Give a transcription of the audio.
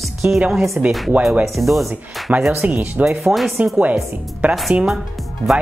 Que irão receber o iOS 12, mas é o seguinte, do iPhone 5S para cima vai